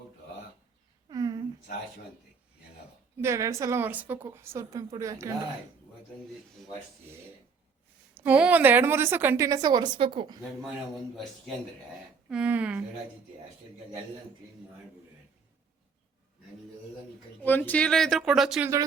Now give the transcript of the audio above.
ಸಾಸುವಂತೆ ಎಲ್ಲ. ಎರಡೆರಡು ಸಲ ಒರೆಸ್ಬೇಕು ಸ್ವಲ್ಪ ಪುಡಿ ಹಾಕೊಂಡು. ಇವತ್ತೊಂದು ದಿವಸ ವರ್ಷ. ಹ್ಞೂ, ಒಂದು 2-3 ದಿವಸ ಕಂಟಿನ್ಯೂಸ್ ಆಗಿ ಒರೆಸ್ಬೇಕು. ನಡ್ಮಾನ ಒಂದು ವರ್ಷಕ್ಕೆ ಅಂದ್ರೆ ಸರಿಯಾಗ್ತೈತೆ. ಅಷ್ಟೊತ್ತಿಗೆ ಅದೆಲ್ಲ ಕ್ಲೀನ್ ಮಾಡಿಬಿಡ್ರೆ ನನಗೆಲ್ಲ. ಒಂದು ಚೀಲ ಇದ್ರೆ ಕೊಡೋ ಚೀಲದೊಳಗೆ.